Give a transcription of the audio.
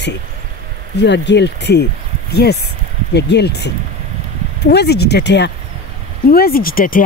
You are guilty. Yes, you're guilty. Huwezi jitetea. Huwezi jitetea.